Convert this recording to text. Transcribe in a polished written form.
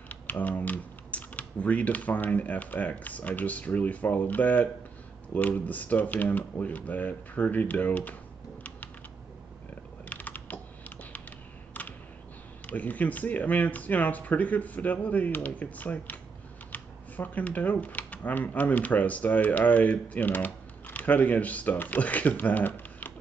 RedefineFX. I just really followed that, loaded the stuff in. Look at that, pretty dope. Like you can see, I mean, it's, you know, it's pretty good fidelity. Like it's like fucking dope. I'm impressed. I you know, cutting edge stuff. Look at that.